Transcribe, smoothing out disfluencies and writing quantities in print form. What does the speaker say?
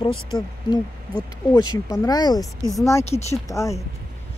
Просто, ну, вот очень понравилось. И знаки читает.